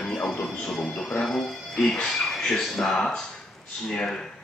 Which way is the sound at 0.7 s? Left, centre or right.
Centre.